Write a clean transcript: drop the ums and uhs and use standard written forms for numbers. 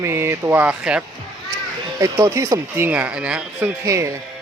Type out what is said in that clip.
มีตัวแคป ไอตัวที่สมจริงอ่ะไอเนี้ยซึ่งเท่